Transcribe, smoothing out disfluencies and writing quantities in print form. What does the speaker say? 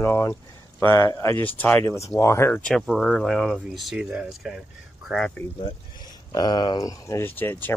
On, but I just tied it with wire temporarily. I don't know if you can see that. It's kind of crappy, but I just did it.